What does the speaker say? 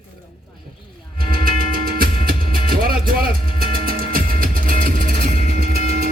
जोरात जोरात.